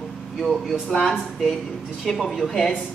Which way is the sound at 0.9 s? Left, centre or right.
Centre.